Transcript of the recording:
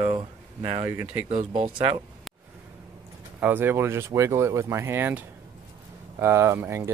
So now you can take those bolts out. I was able to just wiggle it with my hand and get.